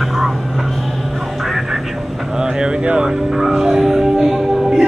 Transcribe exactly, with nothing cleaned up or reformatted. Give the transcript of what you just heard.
Oh, here we go.